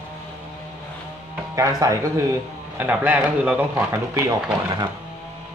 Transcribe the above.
การใส่ก็คืออันดับแรกก็คือเราต้องถอด canopy ออกก่อนนะครับ